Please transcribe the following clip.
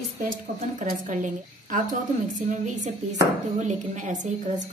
इस पेस्ट को अपन क्रश कर लेंगे। आप चाहो तो मिक्सी में भी इसे पीस सकते हो, लेकिन मैं ऐसे ही क्रश।